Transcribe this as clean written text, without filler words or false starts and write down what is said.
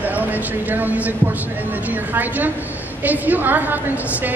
The elementary general music portion in the junior high gym. If you are happening to stay